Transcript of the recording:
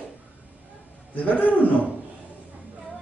¿Es verdad o no?